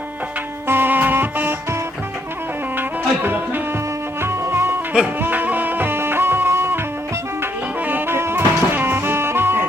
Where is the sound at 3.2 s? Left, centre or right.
Right.